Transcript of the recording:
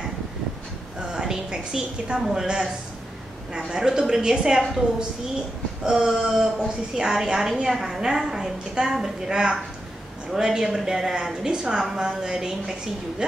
Ada infeksi, kita mules. Nah, baru tuh bergeser tuh si posisi ari-arinya karena rahim kita bergerak, barulah dia berdarah. Jadi selama nggak ada infeksi juga,